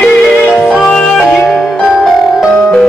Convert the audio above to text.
For you.